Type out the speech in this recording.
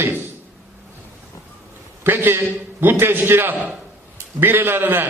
Peki bu teşkilat birilerine